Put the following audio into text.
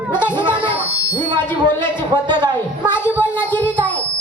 मग काय सुद्धा ही माझी बोलण्याची पद्धत आहे. माझी बोलण्याची रीत आहे.